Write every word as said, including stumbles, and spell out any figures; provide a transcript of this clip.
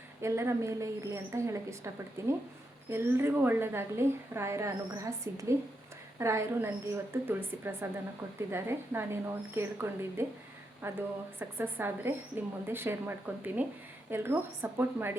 ಎಲ್ಲರ ಮೇಲೆ ಇರಲಿ ಅಂತ ಹೇಳೋಕ್ಕೆ ಇಷ್ಟಪಡ್ತೀನಿ. ಎಲ್ರಿಗೂ ಒಳ್ಳೆಯದಾಗಲಿ, ರಾಯರ ಅನುಗ್ರಹ ಸಿಗಲಿ. ರಾಯರು ನನಗೆ ಇವತ್ತು ತುಳಸಿ ಪ್ರಸಾದನ ಕೊಟ್ಟಿದ್ದಾರೆ. ನಾನೇನೋ ಒಂದು ಕೇಳ್ಕೊಂಡಿದ್ದೆ, ಅದು ಸಕ್ಸಸ್ ಆದರೆ ನಿಮ್ಮ ಮುಂದೆ ಶೇರ್ ಮಾಡ್ಕೊತೀನಿ. ಎಲ್ಲರೂ ಸಪೋರ್ಟ್ ಮಾಡಿ.